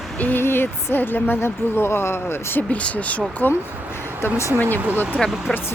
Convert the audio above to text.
І це для мене було ще більше шоком, тому що мені було треба працювати.